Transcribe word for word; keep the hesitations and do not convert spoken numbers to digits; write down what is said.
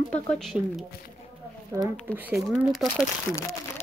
Pacotinho. Vamos pro segundo pacotinho.